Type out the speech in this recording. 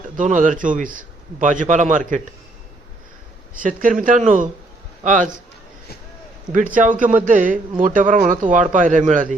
2024 भाजीपाला मार्केट. शेतकरी मित्रांनो, आज बीटच्या आवकेमध्ये मोठ्या प्रमाणात वाढ पाहायला मिळाली.